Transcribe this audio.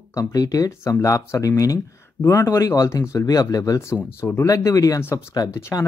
Completed, some labs are remaining. Do not worry, all things will be available soon. So do like the video and subscribe the channel.